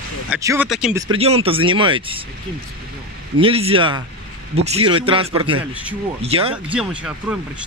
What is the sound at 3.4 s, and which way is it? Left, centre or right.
Speech, centre.